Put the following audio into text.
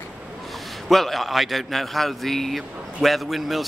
Well, I don't know where the windmills